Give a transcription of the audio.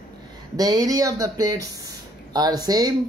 The area of the plates are same.